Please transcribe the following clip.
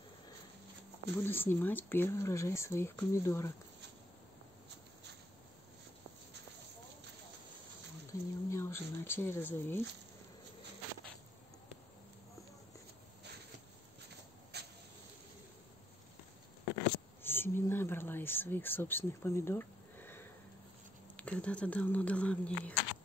Буду снимать первый урожай своих помидорок. Вот они у меня уже начали розоветь. Семена брала из своих собственных помидор. Когда-то давно дала мне их.